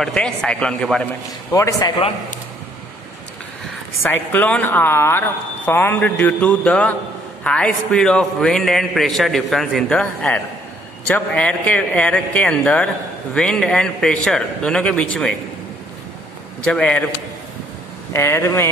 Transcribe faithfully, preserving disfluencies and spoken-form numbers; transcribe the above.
पढ़ते हैं साइक्लोन के बारे में। What is cyclone? Cyclone are formed due to the high speed of wind and pressure difference in the air. जब air के एयर के अंदर wind and pressure दोनों के बीच में, जब एयर एयर में।